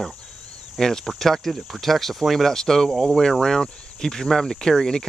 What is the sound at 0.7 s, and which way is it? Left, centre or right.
Speech, centre.